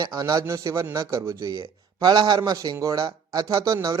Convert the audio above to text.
અનાજનું સેવન ન કરવું જોઈએ. ફળાહારમાં શિંગોડા અથવા તો નવરંગ.